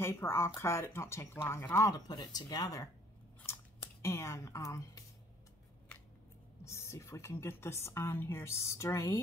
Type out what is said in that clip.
Paper all cut. It don't take long at all to put it together. And let's see if we can get this on here straight.